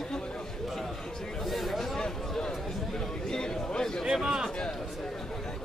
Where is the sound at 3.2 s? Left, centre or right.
Left.